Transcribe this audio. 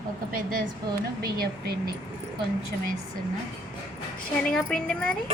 ఒక పెద్ద స్పూను బియ్యం పిండి కొంచెం వేస్తున్నా. శనగపిండి మరి?